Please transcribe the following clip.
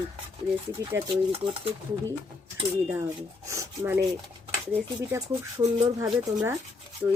রেসিপিটা তৈরি করতে খুবই সুবিধা হবে, মানে রেসিপিটা খুব সুন্দরভাবে তোমরা তৈরি।